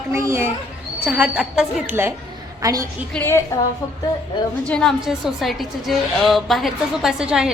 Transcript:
नाही आहे, चहा आत्ताच घेतलाय. आणि इकडे फक्त म्हणजे ना आमच्या सोसायटीचे जे बाहेरचा जो पॅसेज आहे.